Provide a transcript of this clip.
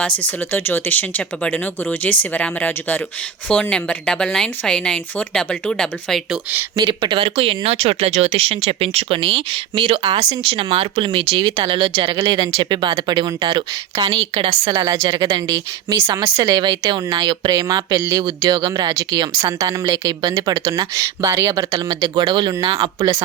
ఆశీస్సులతో జ్యోతిష్యం చెప్పబడును. గురూజీ శివరామరాజు గారు. Phone number 9959422552. మీరు ఇప్పటి వరకు ఎన్నో చోట్ల జ్యోతిష్యం చెప్పించుకొని మీరు ఆశించిన మార్పులు మీ జీవితాలలో జరగలేదని చెప్పి బాధపడి ఉంటారు. కానీ ఇక్కడ అస్సలు అలా జరగదండి. మీ సమస్యలు ఏవైతే ఉన్నాయో, ప్రేమ, పెళ్లి, ఉద్యోగం, రాజకీయం, సంతానం లేక ఇబ్బంది పడుతున్న, భార్యాభర్తల మధ్య గొడవలున్నా, అప్పుల